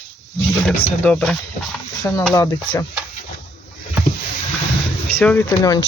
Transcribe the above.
Буде все добре. Все наладиться. Все, Вітальончик.